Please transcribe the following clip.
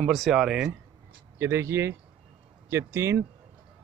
Number से आ रहे हैं। ये देखिए, ये 3।